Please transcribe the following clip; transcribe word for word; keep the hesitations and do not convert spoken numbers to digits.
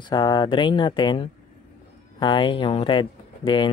Sa drain natin ay yung red. Then